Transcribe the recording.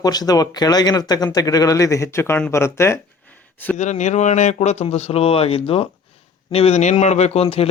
ವರ್ಷದ ಕೆಳಗಿನಿರ್ತಕ್ಕಂಥ ಗಿಡಗಳಲ್ಲಿ ಇದು ಹೆಚ್ಚು ಕಂಡು ಬರುತ್ತೆ. ಸೊ ಇದರ ನಿರ್ವಹಣೆ ಕೂಡ ತುಂಬ ಸುಲಭವಾಗಿದ್ದು, ನೀವು ಇದನ್ನ ಏನು ಮಾಡಬೇಕು ಅಂತ ಹೇಳಿ.